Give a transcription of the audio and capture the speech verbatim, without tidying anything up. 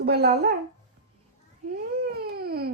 Lala.